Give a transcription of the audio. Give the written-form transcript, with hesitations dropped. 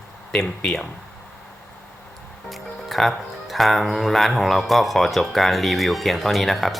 เต็มเปี่ยม ครับ ทางร้านของเราก็ขอจบการรีวิวเพียงเท่านี้นะครับ